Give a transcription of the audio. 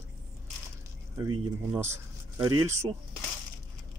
Видим у нас рельсу.